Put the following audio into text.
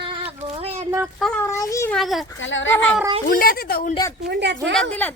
गो यांना कलावर आहे माग. हुंड्यात येतं, हुंड्यात. हुंड्यात. हुंड्यात दिला.